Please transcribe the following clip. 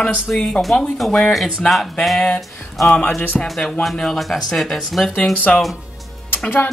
Honestly, for 1 week of wear, it's not bad. I just have that one nail, like I said, that's lifting. So I'm trying to